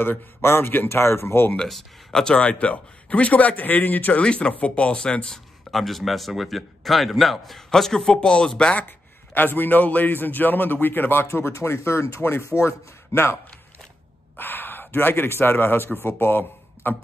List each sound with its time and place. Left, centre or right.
0.0 s speech: left
1.7 s speech: centre; by 4.2 s left
4.2 s speech: centre
5.3 s speech: centre
8.8 s a man's voice: left
11.2 s speech: left
14.3 s speech: left